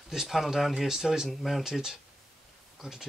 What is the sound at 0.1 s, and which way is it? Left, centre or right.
Speech, centre.